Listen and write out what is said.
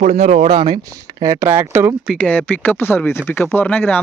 പൊളിഞ്ഞ റോഡാണ്. ട്രാക്ടറും pickup service, pickup പറഞ്ഞാൽ.